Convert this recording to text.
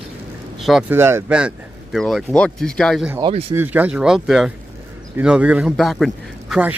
So after that event, they were like, look, these guys, obviously these guys are out there. You know, they're gonna come back and crash.